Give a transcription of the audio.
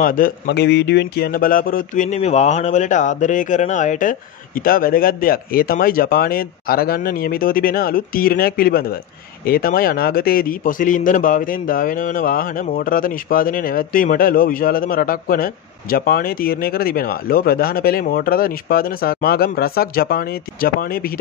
අද මගේ වීඩියෝවෙන් කියන්න බලාපොරොත්තු වෙන්නේ මේ වාහනවලට ආදරය කරන අයට ඉතා වැදගත් දෙයක්. ඒ තමයි ජපානයේ අරගන්න නියමිතව තිබෙන අලුත් තීරණයක් පිළිබඳව. ඒ තමයි අනාගතයේදී පොසිල ඉන්ධන භාවිතයෙන් ධාවනය වන වාහන මෝටර් රථ නිෂ්පාදනය නැවැත්වීමට ලොව විශාලතම රටක් වන ජපානය තීරණය කර තිබෙනවා. ලොව ප්‍රධාන පෙළේ මෝටර් රථ නිෂ්පාදන සමාගම් රැසක් ජපානයේ පිහිටා.